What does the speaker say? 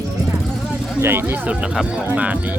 ใหญ่ที่สุดนะครับของงานนี้